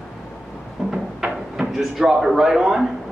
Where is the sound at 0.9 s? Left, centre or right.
Centre.